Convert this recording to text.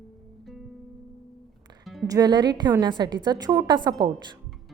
Jewellery ठेवण्यासाठीचा छोटासा pouch.